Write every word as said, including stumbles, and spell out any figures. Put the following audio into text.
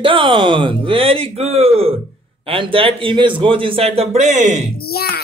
Down. Very good. And that image goes inside the brain. Yeah.